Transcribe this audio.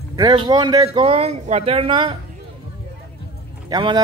Responde con Guaterna.